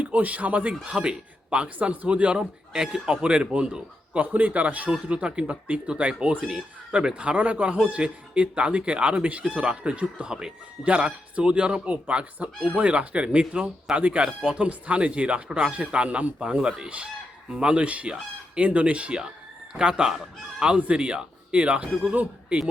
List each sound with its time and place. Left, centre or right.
0.0 s speech: right
4.2 s speech: right
6.4 s speech: centre; by 16.3 s right
16.4 s speech: centre